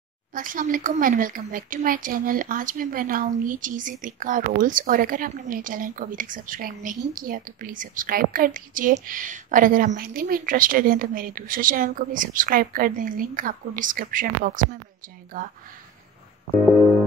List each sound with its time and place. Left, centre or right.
0.3 s a woman's voice: right